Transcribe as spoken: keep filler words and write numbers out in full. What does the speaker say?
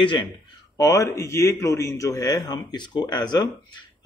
Agent. और ये chlorine जो है हम इसको एज अ।